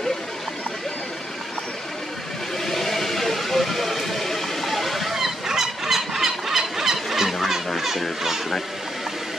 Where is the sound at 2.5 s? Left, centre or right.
Centre.